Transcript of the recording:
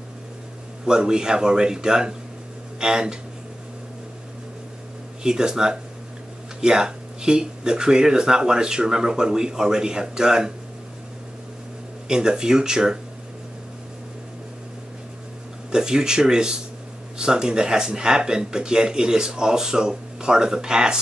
what we have already done. And he does not, the Creator does not want us to remember what we already have done in the future. The future is something that hasn't happened, but yet it is also part of the past.